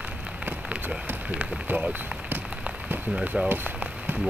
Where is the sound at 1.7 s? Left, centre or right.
Right.